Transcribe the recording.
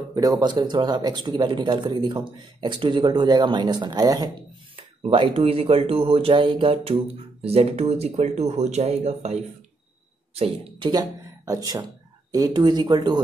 Video को pause करके थोड़ा सा आप x2 की वैल्यू निकाल करके दिखाओ। x2 is equal to हो जाएगा -1 आया है, y2 is equal to हो जाएगा 2, z2 is equal to हो जाएगा 5, सही है, ठीक है। अच्छा, a2 is equal to हो